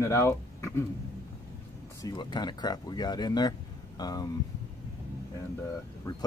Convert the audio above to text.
It out, see what kind of crap we got in there, and replace.